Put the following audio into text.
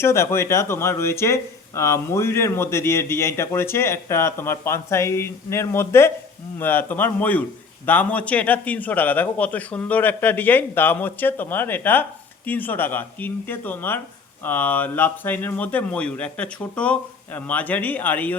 দেখো এটা তোমার রয়েছে ময়ূরের মধ্যে দিয়ে ডিজাইনটা করেছে, একটা তোমার পানসাইনের মধ্যে তোমার ময়ূর। দাম হচ্ছে এটা 300 টাকা। দেখো কত সুন্দর একটা ডিজাইন, দাম হচ্ছে তোমার এটা 300 টাকা। তিনটে তোমার লাভ সাইনের মধ্যে ময়ূর, একটা ছোট, মাঝারি আর এই।